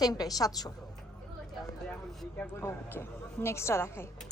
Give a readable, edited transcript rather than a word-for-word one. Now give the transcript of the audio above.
Same price 700। ওকে, নেক্সটটা দেখাই।